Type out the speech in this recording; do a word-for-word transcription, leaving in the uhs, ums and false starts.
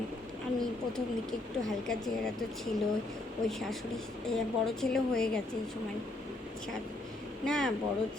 আমি প্রথম দিকে একটু হালকা চেহারা তো ছিল, ওই শাশুড়ি বড় ছেলে হয়ে গেছে এই সময়, না বড়।